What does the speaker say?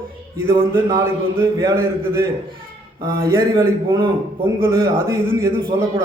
இது வந்து நாளைக்கு வந்து வேலை இருக்குது, ஏரி வேலைக்கு போகணும், பொங்கல் அது இதுன்னு எதுவும் சொல்லக்கூடாது.